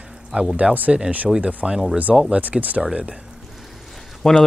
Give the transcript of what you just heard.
I will douse it and show you the final result. Let's get started. One other